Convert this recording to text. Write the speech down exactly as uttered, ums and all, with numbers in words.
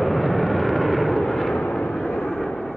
(no speech)